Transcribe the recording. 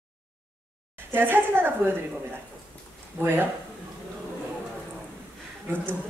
제가 사진 하나 보여드릴 겁니다. 뭐예요? 로또.